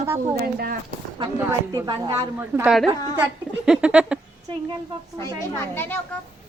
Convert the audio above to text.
పూదండ పట్టుబట్టి బంగారు తాడు. చెంగల్ పప్పు. అయితే మొన్ననే ఒక.